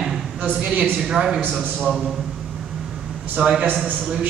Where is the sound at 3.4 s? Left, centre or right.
Right.